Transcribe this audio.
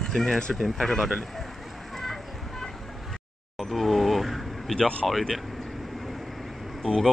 今天视频拍摄到这里，角度比较好一点，补个。